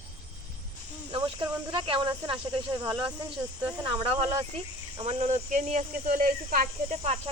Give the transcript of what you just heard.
নমস্কার বন্ধুরা, কেমন আছেন? আশা করি সবাই ভালো আছেন, সুস্থ আছেন। আমরাও ভালো আছি। আমার ননদকে নিয়ে আজকে চলে এসেছি পাট খেতে, পাট শাক।